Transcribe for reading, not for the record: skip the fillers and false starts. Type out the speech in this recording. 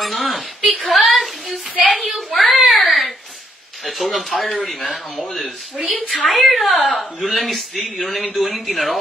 Why not? Because you said you weren't. I told you I'm tired already, man. I'm over this. What are you tired of? You don't let me sleep. You don't let me do anything at all.